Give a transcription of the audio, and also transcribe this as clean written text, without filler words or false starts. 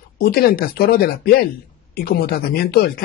Útil en trastornos de la piel y como tratamiento del cáncer.